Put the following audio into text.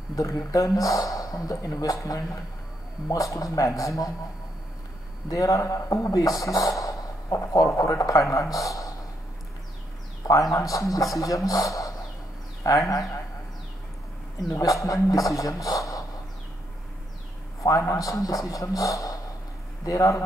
The returns on the investment must be maximum. There are two bases of corporate finance: financing decisions and investment decisions. Financing decisions, there are